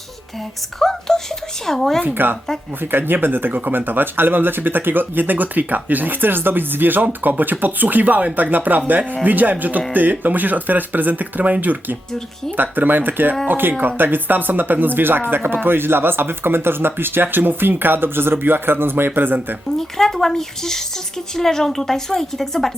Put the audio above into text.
Kitek, skąd to się tu wzięło? Ja nie Mufinka, wiem, tak? Mufinka, nie będę tego komentować, ale mam dla ciebie takiego jednego trika. Jeżeli chcesz zdobyć zwierzątko, bo cię podsłuchiwałem tak naprawdę, wiedziałem, że to ty, to musisz otwierać prezenty, które mają dziurki. Dziurki? Tak, które mają takie okienko. Tak więc tam są na pewno zwierzaki, taka podpowiedź dla was. A wy w komentarzu napiszcie, czy Mufinka dobrze zrobiła, kradnąc moje prezenty. Nie kradłam ich, przecież wszystkie ci leżą tutaj. Słuchaj, Kitek, zobacz.